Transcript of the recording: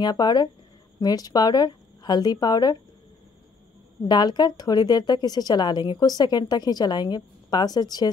Powder, मिर्च powder, हल्दी powder डालकर थोड़ी देर तक इसे चला लेंगे। कुछ सेकंड तक ही चलाएंगे, 5 से 6।